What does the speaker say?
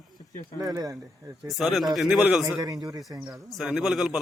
లేదండి. సార్, ఎన్ని బలగాలు sir? Major injuries ఏం కాదు. సార్, ఎన్ని బలగాలు?